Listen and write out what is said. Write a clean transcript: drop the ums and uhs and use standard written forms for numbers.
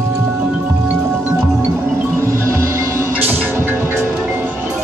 (no speech)